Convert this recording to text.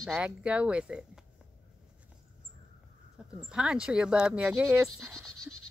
Bag to go with it. Up in the pine tree above me, I guess.